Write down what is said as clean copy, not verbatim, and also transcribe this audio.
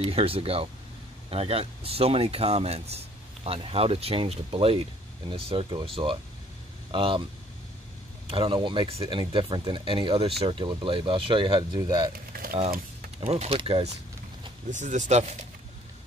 Years ago, and I got so many comments on how to change the blade in this circular saw. I don't know what makes it any different than any other circular blade, but I'll show you how to do that. And real quick, guys, this is the stuff.